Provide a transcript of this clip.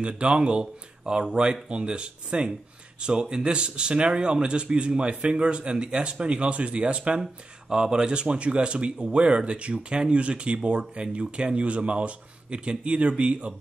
A dongle right on this thing. So in this scenario, I'm going to just be using my fingers and the S Pen. You can also use the S Pen, but I just want you guys to be aware that you can use a keyboard and you can use a mouse. It can either be a